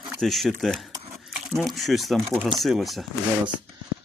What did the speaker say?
Це ще те. Ну, щось там погасилося. Зараз.